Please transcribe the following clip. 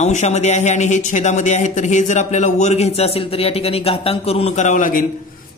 अंशामध्ये आहे आणि हे छेदामध्ये आहे, तर हे जर आपल्याला वर घ्यायचं असेल तर या ठिकाणी घातांक करून करावं लागेल.